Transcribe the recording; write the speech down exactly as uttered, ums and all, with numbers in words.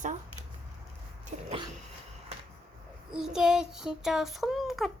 됐다. 이게 진짜 솜 같.